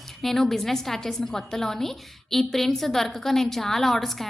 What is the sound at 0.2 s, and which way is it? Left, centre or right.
A woman's voice, centre.